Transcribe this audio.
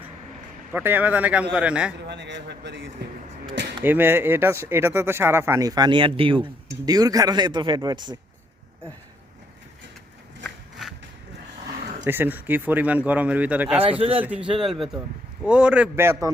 কটাই বেতনে কাম করেন? হ্যাঁ, এটাতে তো সারা পানি পানি আর ডিউ, ডিউর কারণে তো পেট বাড়ছে। দেখছেন কি পরিমাণ গরমের ভিতরে কাজ করতেছে। 250 রিয়াল, 300 রিয়াল বেতন। ওরে বেতন।